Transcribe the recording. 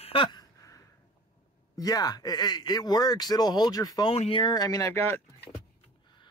Yeah, it works. It'll hold your phone here. I mean, I've got